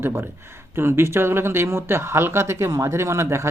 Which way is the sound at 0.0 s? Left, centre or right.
Right.